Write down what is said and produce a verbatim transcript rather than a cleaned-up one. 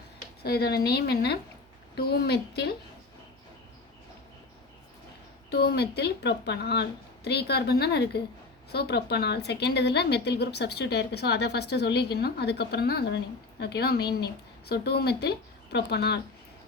So இதோட name என்ன? Two methyl two methyl propanol. Three carbon தானே இருக்குது. So propanol. செகண்ட் இதில் methyl group substitute ஆயிருக்கு. ஸோ அதை ஃபஸ்ட்டு சொல்லிக்கணும், அதுக்கப்புறம் தான் அதோட நேம், ஓகேவா? Main name. So two methyl propanol.